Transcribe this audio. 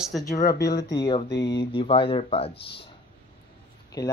The durability of the divider pads.